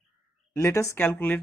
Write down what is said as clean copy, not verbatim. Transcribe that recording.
Let us calculate.